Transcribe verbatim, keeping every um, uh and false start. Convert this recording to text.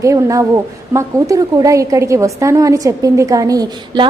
ఉన్నావు. మా కూతురు కూడా ఇక్కడికి వస్తాను అని చెప్పింది, కానీ.